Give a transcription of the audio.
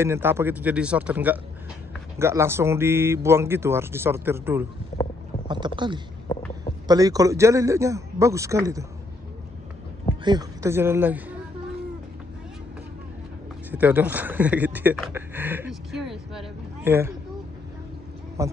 Yang apa gitu, jadi sortir, nggak langsung dibuang gitu, harus disortir dulu. Mantap kali. Apalagi kalau jalan lihatnya bagus sekali tuh. Ayo kita jalan lagi. Si Theodore kaget dia. He's curious about everything. Ya.